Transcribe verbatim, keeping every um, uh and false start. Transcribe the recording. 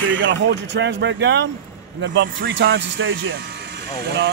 So you're gonna hold your trans brake down and then bump three times to stage in. Oh, then, uh,